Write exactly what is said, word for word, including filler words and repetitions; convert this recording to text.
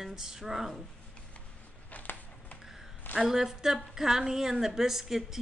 And strong. I lift up Connie and the Biscuit.